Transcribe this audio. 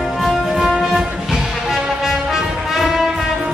(no speech)